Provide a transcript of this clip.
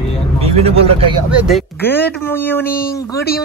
बीवी ने बोल रखा है कि अबे देख। Good evening, good.